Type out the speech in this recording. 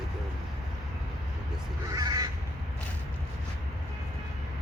(no speech)